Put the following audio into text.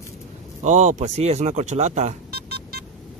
Oh, pues sí, es una corcholata.